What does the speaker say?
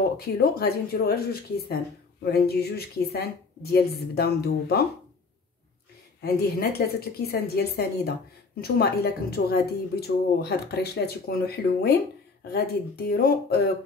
كيلو غادي نديرو غير جوج كيسان، وعندي جوج كيسان ديال الزبدة مذوبه. عندي هنا 3 الكيسان ديال سنيده. نتوما الا كنتو غادي بغيتو هاد قريشلات يكونوا حلوين غادي ديروا.